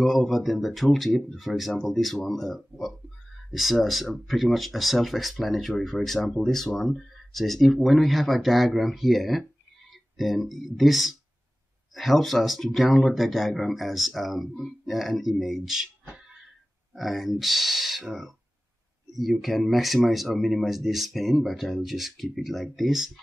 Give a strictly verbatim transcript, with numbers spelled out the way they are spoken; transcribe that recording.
Go over then the tooltip. For example, this one uh, is uh, pretty much a self-explanatory. For example, this one says if when we have a diagram here, then this helps us to download the diagram as um, an image, and uh, you can maximize or minimize this pane, but I'll just keep it like this.